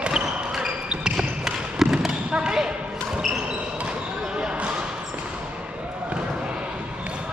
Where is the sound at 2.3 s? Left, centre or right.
Right.